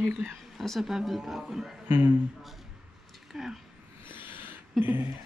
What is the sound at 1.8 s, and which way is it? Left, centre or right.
Speech, right.